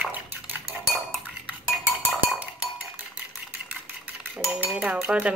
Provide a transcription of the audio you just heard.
วันนี้แม่ดาวก็จะ